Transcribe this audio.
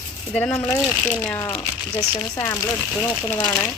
ഇതിനെ നമ്മൾ പിന്നെ ജസ്റ്റ് ഒന്ന് സാമ്പിൾ എടുത്ത് നോക്കുന്നതാണ്.